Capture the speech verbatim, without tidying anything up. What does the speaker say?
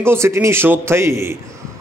સિટીની શોધ થઈ.